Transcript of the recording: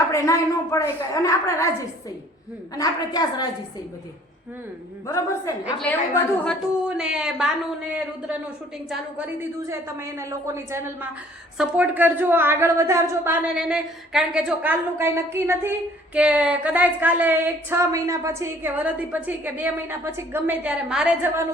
આપણે નાય ન પડે કાંઈ, અને આપણે રાજી જ થઈ અને આપણે ત્યાં જ રાજી થઈ બધી. બરોબર છે ને? આપણે એટલે એવું બધું હતું ને બાનું ને રુદ્રનું શૂટિંગ ચાલુ કરી દીધું છે. તમે એને લોકોની ચેનલમાં સપોર્ટ કરજો, આગળ વધારજો બાને ને એને, કારણ કે જો કાલનું કાંઈ નક્કી નથી કે કદાચ કાલે એક 6 મહિના પછી કે વરદી પછી કે 2 મહિના પછી ગમે ત્યારે મારે જવાનું.